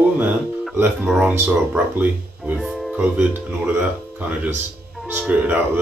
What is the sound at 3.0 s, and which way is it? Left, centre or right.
Speech, right.